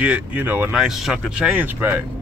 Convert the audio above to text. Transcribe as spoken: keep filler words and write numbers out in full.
Get, you know, a nice chunk of change back.